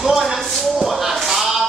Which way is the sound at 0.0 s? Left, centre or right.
Centre.